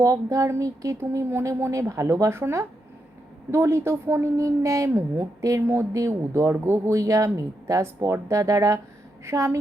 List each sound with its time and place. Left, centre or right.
0.0 s a woman's voice: right